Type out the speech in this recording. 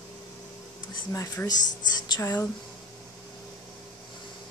This is my first child.